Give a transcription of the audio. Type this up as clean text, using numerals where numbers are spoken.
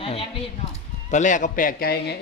ตอนแรกก็แปลกใจไง